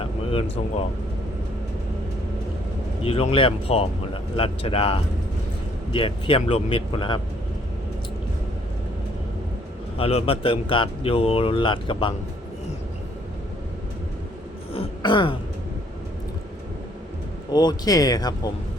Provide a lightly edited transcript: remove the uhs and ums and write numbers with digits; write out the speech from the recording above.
มื้ออื่นส่งออก อยู่โรงแรมพร้อมพุ่นละรัชดา แยกเทียมรวมมิตรพุ่นนะครับ เอารถมาเติมก๊าซอยู่ลาดกระบัง โอเคครับผม